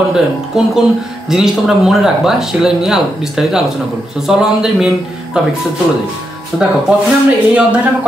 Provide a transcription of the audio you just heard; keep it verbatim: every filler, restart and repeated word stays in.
কোন কোন জিনিস তোমরা মনে রাখবা সেগুলো নিয়ে বিস্তারিত আলোচনা করবো। তো চলো আমাদের মেন টপিকসে চলে যাই। তো দেখো, প্রথমে আমরা এই অধ্যায়টা।